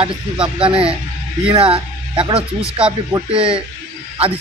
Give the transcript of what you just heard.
పాటిస్తుంది తప్పగానే ఈయన ఎక్కడో చూసి కాపీ కొట్టి అది.